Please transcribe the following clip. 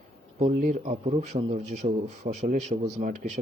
পল্লীর অপরূপ সৌন্দর্য, ফসলের সবুজ মাঠ, কৃষক।